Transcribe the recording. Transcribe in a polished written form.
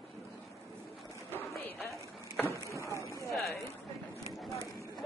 Here. So.